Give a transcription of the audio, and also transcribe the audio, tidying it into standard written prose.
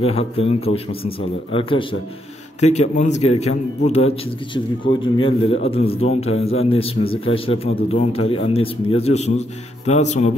Ve haklarının kavuşmasını sağlar. Arkadaşlar, tek yapmanız gereken burada çizgi çizgi koyduğum yerlere adınızı, doğum tarihinizi, anne isminizi, karşı tarafın adı, doğum tarihi, anne ismini yazıyorsunuz. Daha sonra bu